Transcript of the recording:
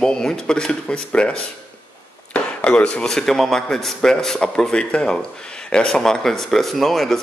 Bom, muito parecido com o expresso. Agora, se você tem uma máquina de expresso, aproveita ela. Essa máquina de expresso não é das